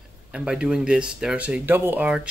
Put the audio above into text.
And by doing this, there's a double arch.